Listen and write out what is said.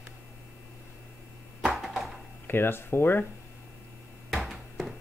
Okay, that's 4.